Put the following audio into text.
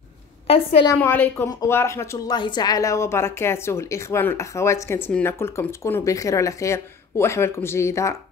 السلام عليكم ورحمة الله تعالى وبركاته. الإخوان والأخوات، كنتمنى كلكم تكونوا بخير وعلى خير وأحوالكم جيدة.